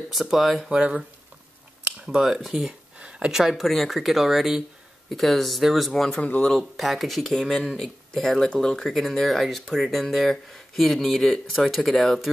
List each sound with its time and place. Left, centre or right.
0.1 s speech: centre
0.7 s speech: right
2.0 s speech: centre
3.0 s a sound: right
3.3 s speech: centre
6.2 s speech: left
6.8 s speech: centre